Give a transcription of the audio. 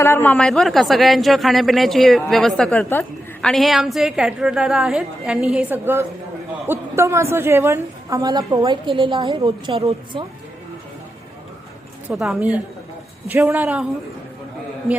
Colour मामा आहेत बरं का, सगळ्यांच्या खाण्यापिण्याची हे व्यवस्था करतात. आणि हे आमचे कॅटरर आहेत, यांनी हे सगळं उत्तम असं जेवण आम्हाला प्रोव्हाइड केलेलं आहे रोजच्या रोजचं. स्वतः आम्ही जेवणार आहोत. मी.